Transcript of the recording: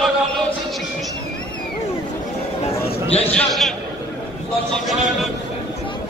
Çıkmıştık. Gençler, bunlar önemli.